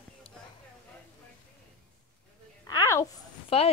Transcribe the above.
Ow, fudge.